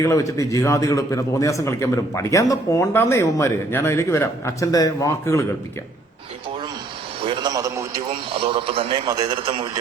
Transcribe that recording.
വെച്ചിട്ട് ഈ ജിഹാദികൾ പിന്നെ തോന്നിയാസം കളിക്കാൻ വരും. പഠിക്കാൻ പോണ്ടാന്നേ ഇവന്മാര്. ഞാൻ അതിലേക്ക് വരാം. അച്ഛന്റെ വാക്കുകൾ കേൾപ്പിക്കാം. ഇപ്പോഴും ഉയർന്ന മതമൂല്യവും അതോടൊപ്പം തന്നെ മതേതരത്വ മൂല്യവും.